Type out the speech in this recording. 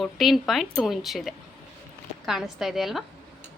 14.2 inch ಇದೆ. ಕಾಣಿಸ್ತಾ ಇದೆ ಅಲ್ವಾ?